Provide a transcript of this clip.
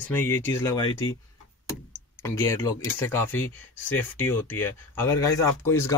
इसमें ये चीज़ लगवाई थी गियर लॉक, इससे काफ़ी सेफ्टी होती है। अगर गाइस आपको इस